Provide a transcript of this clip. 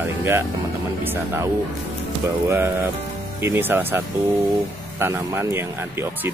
Paling enggak teman-teman bisa tahu bahwa ini salah satu tanaman yang antioksidan.